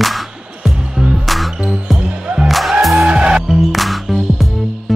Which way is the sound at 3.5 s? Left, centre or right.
Centre.